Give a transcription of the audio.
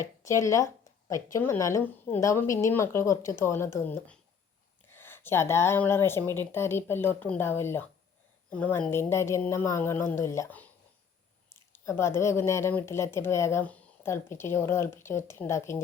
പച്ചല്ല, പറ്റും, എന്നാലും ഉണ്ടാകുമ്പോൾ പിന്നെയും മക്കൾ കുറച്ച് തോനെ തിന്നും. പക്ഷെ അതാ നമ്മളെ റേഷൻ പീടികത്തെ അരി ഇപ്പം എല്ലായിടത്തും ഉണ്ടാവുമല്ലോ. നമ്മൾ മന്തീന്റെ അരി തന്നെ വാങ്ങണമെന്നൊന്നുമില്ല. അപ്പോൾ അത് വൈകുന്നേരം വീട്ടിലെത്തിയപ്പോൾ വേഗം തിളപ്പിച്ച് ചോറ് തിളപ്പിച്ച് ഊറ്റി ഉണ്ടാക്കുകയും.